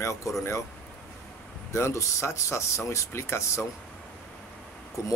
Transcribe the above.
Coronel, dando satisfação, explicação com o